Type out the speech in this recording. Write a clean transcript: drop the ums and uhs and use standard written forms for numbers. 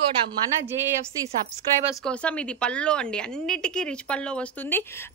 కూడా మన JFC subscribers కోసం ఇది పల్లో అండి. అన్నిటికీ రిచ్ పల్లో వస్తుంది.